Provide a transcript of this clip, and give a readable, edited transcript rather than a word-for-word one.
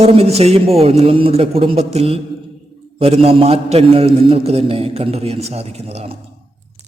ഇത് ചെയ്യുമ്പോൾ നിങ്ങളുടെ കുടുംബത്തിൽ വരുന്ന മാറ്റങ്ങൾ നിങ്ങൾക്ക് തന്നെ കണ്ടറിയാൻ സാധിക്കുന്നതാണ്.